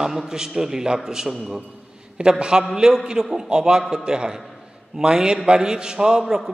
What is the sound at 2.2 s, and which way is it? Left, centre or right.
Speech, right.